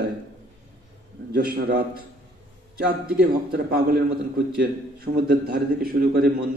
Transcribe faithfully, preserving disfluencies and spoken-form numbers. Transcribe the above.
জ্যোৎস্না রাত, চারদিকে ভক্তরা পাগলের মতন খুঁজছেন, সমুদ্রের ধারে থেকে শুরু করে মন্দির।